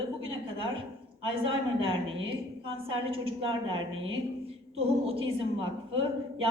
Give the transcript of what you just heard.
Bugüne kadar Alzheimer Derneği, Kanserli Çocuklar Derneği, Tohum Otizm Vakfı,